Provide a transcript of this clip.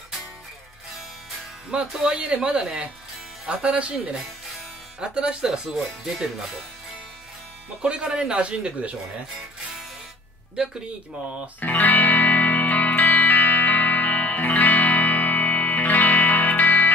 まあ、とはいえね、まだね、新しいんでね、新しさがすごい出てるなと。まあ、これからね、馴染んでいくでしょうね。では、クリーンいきます。